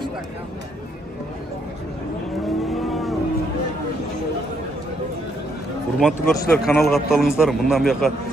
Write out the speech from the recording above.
Урматтуу көрүүчүлөр, каналга катталыңыздар. Мындан бияка.